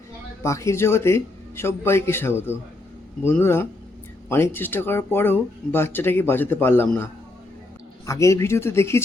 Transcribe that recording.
পাখির জগতে সবাইকে স্বাগত। বন্ধুরা, অনেক চেষ্টা করার পরেও বাচ্চাটাকে বাঁচাতে পারলাম না। আগের ভিডিওতে দেখিয়েছি।